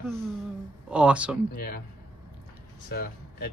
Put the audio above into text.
Awesome. Yeah. So.